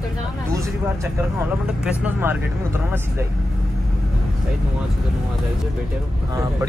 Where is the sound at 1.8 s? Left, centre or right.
Centre.